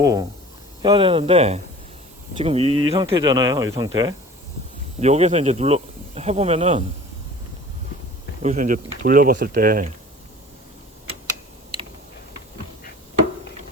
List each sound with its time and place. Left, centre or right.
0.0 s speech: centre
8.4 s speech: right